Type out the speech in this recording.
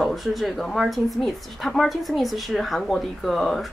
是这个 Martin Smith，他 Martin Smith 是韩国的一个。